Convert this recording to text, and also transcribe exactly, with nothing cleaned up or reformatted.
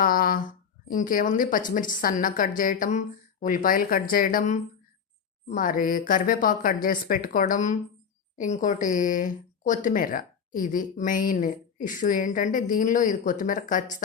ఇంకేముంది, పచ్చిమిర్చి సన్నగా కట్ చేయటం, ఉల్లిపాయలు కట్ చేయడం, మరి కరివేపాకు కట్ చేసి పెట్టుకోవడం, ఇంకోటి కొత్తిమీర. ఇది మెయిన్ ఇష్యూ ఏంటంటే దీనిలో ఇది కొత్తిమీర ఖచ్చితంగా.